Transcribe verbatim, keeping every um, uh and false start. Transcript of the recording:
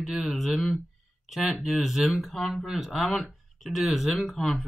Do a Zoom chat, do a Zoom conference. I want to do a Zoom conference.